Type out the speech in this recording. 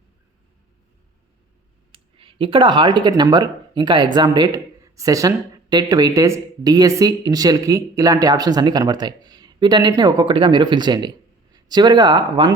ఇక్కడ hall ticket number, ఇంకా exam date, session, TET weightage, DSC initial key ఇలాంటి options అన్నీ కనబడతాయి. వీటన్నిటిని ఒక్కొక్కటిగా మీరు ఫిల్ చేయండి. చివరిగా 100.